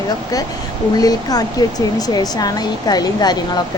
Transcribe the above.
ഇതൊക്കെ ഉള്ളിലേക്കാക്കി വെച്ചതിന് ശേഷമാണ് ഈ കളിയും കാര്യങ്ങളൊക്കെ.